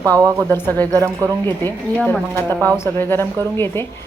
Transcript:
पाव अगोदर सगळे गरम करून घेते. तर मग आता पाव सगळे गरम करून घेते.